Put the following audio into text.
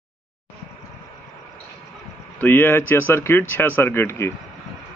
तो ये है चेसर किट 6 सर्किट की।